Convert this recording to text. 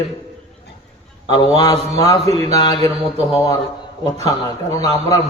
আর ওয়াজ মাহফিল না আগের মতো হওয়ার কথা না, কারণ আমরা।